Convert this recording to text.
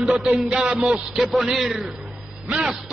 Tengamos que poner más.